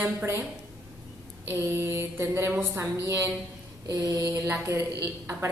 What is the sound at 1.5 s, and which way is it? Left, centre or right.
A woman's voice, right.